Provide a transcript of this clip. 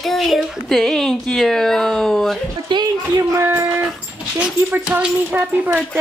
Thank you. Thank you, Murph. Thank you for telling me happy birthday.